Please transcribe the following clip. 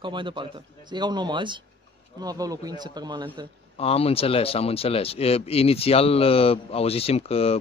Mai departe. Erau nomazi, nu aveau locuințe permanente. Am înțeles, am înțeles. Inițial auzisem că